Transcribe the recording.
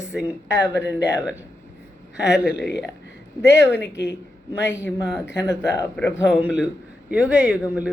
Ever and ever. Hallelujah. దేవునికి మహిమ, ఘనత, ప్రభావములు యుగ యుగములు.